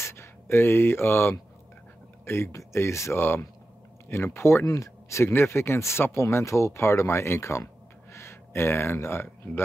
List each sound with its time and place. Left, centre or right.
0.0 s speech: left
4.7 s speech: left